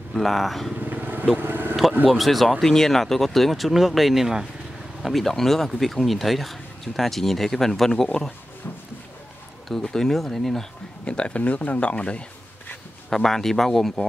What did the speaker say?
Là đục thuận buồm xuôi gió. Tuy nhiên là tôi có tưới một chút nước đây nên là nó bị đọng nước và quý vị không nhìn thấy được. Chúng ta chỉ nhìn thấy cái phần vân gỗ thôi. Tôi có tưới nước ở đấy nên là hiện tại phần nước đang đọng ở đấy. Và bàn thì bao gồm có.